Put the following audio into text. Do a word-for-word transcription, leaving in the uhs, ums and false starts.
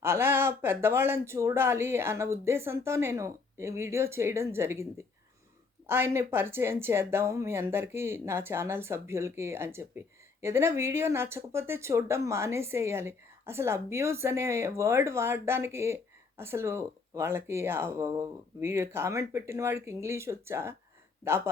అలా పెద్దవాళ్ళని చూడాలి అన్న ఉద్దేశంతో నేను ఈ వీడియో చేయడం జరిగింది. ఆయన్ని పరిచయం చేద్దాము మీ అందరికీ, నా ఛానల్ సభ్యులకి అని చెప్పి. ఏదైనా వీడియో నచ్చకపోతే చూడడం మానేసేయాలి. అసలు అబ్యూజ్ అనే వర్డ్ వాడడానికి అసలు వాళ్ళకి ఆ వీడియో కామెంట్ పెట్టిన వాడికి ఇంగ్లీష్ వచ్చా? ఆ?